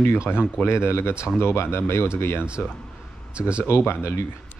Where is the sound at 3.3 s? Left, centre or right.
Right.